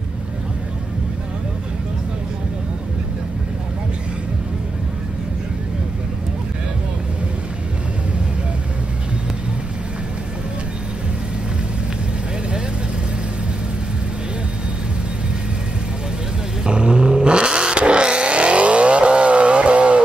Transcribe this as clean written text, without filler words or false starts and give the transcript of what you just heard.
(no speech)